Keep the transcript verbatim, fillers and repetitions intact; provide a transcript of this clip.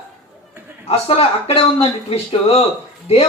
అసలు అక్కడే ఉందండి ట్విస్ట్. దేవుడు.